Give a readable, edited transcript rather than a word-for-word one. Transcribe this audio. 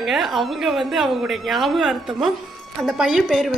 அவங்க வந்து அவங்களுடைய ஞாபக அர்த்தமாக அந்த பையன் பேர்.